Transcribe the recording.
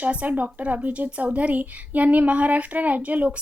प्रशासक डॉक्टर अभिजित चौधरी यांनी महाराष्ट्र राज्य लोक.